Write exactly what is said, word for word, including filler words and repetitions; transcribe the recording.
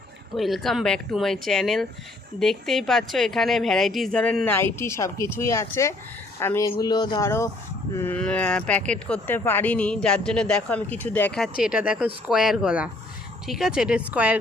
Welcome back to my channel. দেখতেই পাচ্ছ এখানে ভ্যারাইটিস ধরনের নাইটি সব কিছুই আছে। আমি এগুলো ধরো প্যাকেট করতে পারিনি, যার জন্য দেখো আমি কিছু দেখাচ্ছি। এটা দেখো স্কোয়ার গলা, ঠিক আছে, এটা স্কোয়ার।